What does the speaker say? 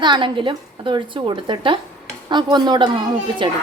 അതാണെങ്കിലും അതൊഴിച്ച് കൊടുത്തിട്ട് നമുക്കൊന്നുകൂടെ മൂപ്പിച്ചെടുക്കാം.